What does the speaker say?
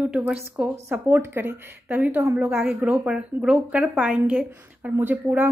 YouTubers को support करें, तभी तो हम लोग आगे ग्रो कर पाएंगे। और मुझे पूरा।